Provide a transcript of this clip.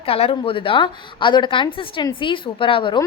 கலரும் போது தான் அதோட கன்சிஸ்டன்சி சூப்பராக வரும்.